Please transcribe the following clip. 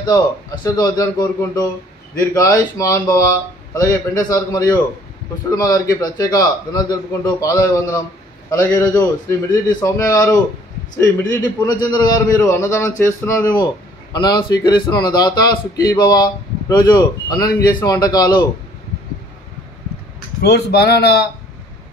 అష్టతో వద్దని కోరుకుంటూ దీర్ఘాయుష్ మహాన్ భవ. అలాగే పెండే సార్కు మరియు పుష్పలమ్మ గారికి ప్రత్యేక ధన్యవాదాలు తెలుపుకుంటూ పాదాభివందనం. అలాగే ఈరోజు శ్రీ మిడిదిడ్డి సౌమ్య గారు, శ్రీ మిడిదిడ్డి పూర్ణచంద్ర గారు మీరు అన్నదానం చేస్తున్నారు, మేము అన్నదానం స్వీకరిస్తున్నాం. అన్నదాత సుఖీ భవ. రోజు అన్నం చేసిన వంటకాలు ఫ్రూట్స్, బనానా.